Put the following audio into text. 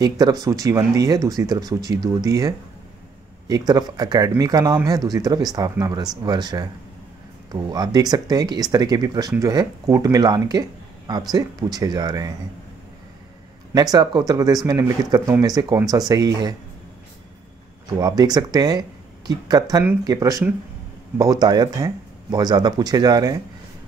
एक तरफ सूची 1 दी है, दूसरी तरफ सूची 2 दी है। एक तरफ एकेडमी का नाम है, दूसरी तरफ स्थापना वर्ष है। तो आप देख सकते हैं कि इस तरह के भी प्रश्न जो है कूट मिलान के आपसे पूछे जा रहे हैं। नेक्स्ट आपका उत्तर प्रदेश में निम्नलिखित कथनों में से कौन सा सही है? तो आप देख सकते हैं कि कथन के प्रश्न बहुतायत हैं, बहुत ज़्यादा पूछे जा रहे हैं।